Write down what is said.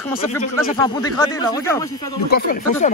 Comment ça fait? Là, ça fait un bon dégradé, là, regarde. Le coiffeur, il faut ça.